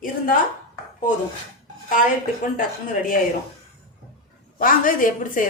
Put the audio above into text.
இருந்தால் போதும். காலையில் டிஃபன் டக்குன்னு ரெடி ஆயிரும். வாங்க, இது எப்படி செய்ய.